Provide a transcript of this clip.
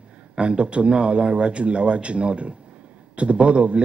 And Dr. Noah Olanrewaju Lawal Jinadu to the Board of